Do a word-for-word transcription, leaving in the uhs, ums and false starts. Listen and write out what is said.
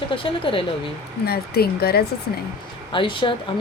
कशाला करायला हवी? नथिंग, गरजच नाही. आयुष्यात आम्ही.